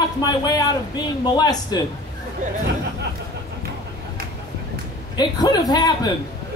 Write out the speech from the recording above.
My way out of being molested. It could have happened.